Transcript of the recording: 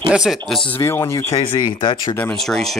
That's it. This is VO1UKZ. That's your demonstration.